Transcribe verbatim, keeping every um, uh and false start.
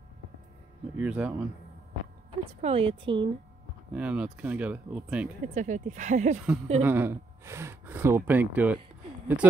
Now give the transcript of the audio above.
What year's that one? It's probably a teen. I don't know, it's kind of got a little pink. It's a fifty-five. A little pink to it. It's a